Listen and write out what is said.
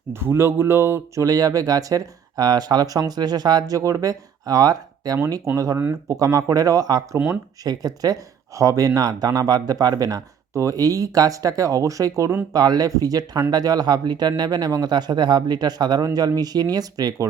ধুলোগুলো চলে যাবে গাছের, সালোক সংশ্লেষে সাহায্য করবে, আর তেমনই কোনো ধরনের পোকামাকড়েরও আক্রমণ সেক্ষেত্রে হবে না, দানা বাঁধতে পারবে না। তো এই কাজটাকে অবশ্যই করুন। পারলে ফ্রিজের ঠান্ডা জল হাফ লিটার নেবেন এবং তার সাথে হাফ লিটার সাধারণ জল মিশিয়ে নিয়ে স্প্রে করুন।